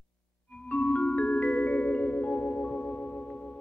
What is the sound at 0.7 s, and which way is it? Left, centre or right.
Marimba, left.